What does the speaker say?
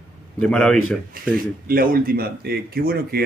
De maravilla. Sí, sí. La última, qué bueno que